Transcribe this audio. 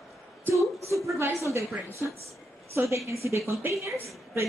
To supervise all the operations, so they can see the containers ready.